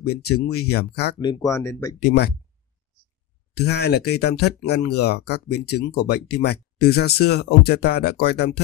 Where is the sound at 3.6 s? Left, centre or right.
Left.